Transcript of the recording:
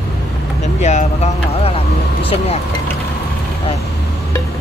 Đến giờ bà con mở ra làm vệ sinh nha. Rồi.